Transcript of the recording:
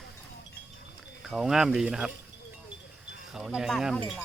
เขางามดีนะครับ เขาใหญ่งามดี